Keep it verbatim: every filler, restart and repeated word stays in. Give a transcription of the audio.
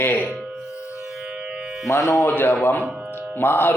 மனோஜவம். மாரு.